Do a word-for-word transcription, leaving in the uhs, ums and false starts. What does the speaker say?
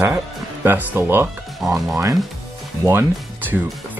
That. Best of luck online. One, two,